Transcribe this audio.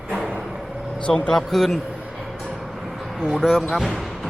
ส่งกลับคืน อู่เดิมครับ